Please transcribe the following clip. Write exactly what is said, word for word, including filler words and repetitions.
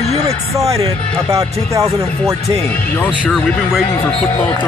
Are you excited about two thousand fourteen? Oh, sure. We've been waiting for football.